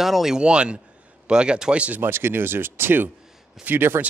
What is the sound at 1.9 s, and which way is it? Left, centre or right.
Speech, right.